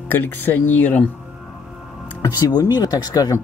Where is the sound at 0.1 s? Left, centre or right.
Left.